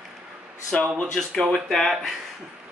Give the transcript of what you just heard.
So we'll just go with that.